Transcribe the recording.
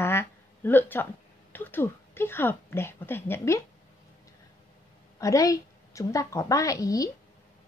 Lựa chọn thuốc thử thích hợp để có thể nhận biết. Ở đây chúng ta có 3 ý.